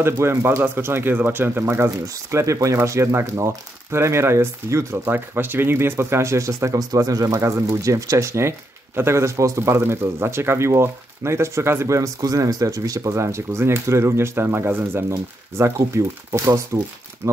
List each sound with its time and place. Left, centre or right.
0.0 s speech: right